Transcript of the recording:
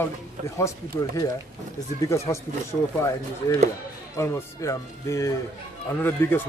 The hospital here is the biggest hospital so far in this area. Almost the another biggest.